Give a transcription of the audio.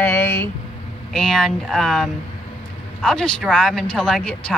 And I'll just drive until I get tired.